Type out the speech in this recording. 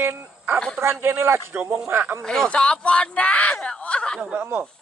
Aku tekan kene lagi ngomong maem yo. Sapa ndah? Yo maem.